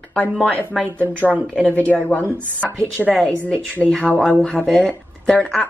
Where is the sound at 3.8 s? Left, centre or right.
Centre.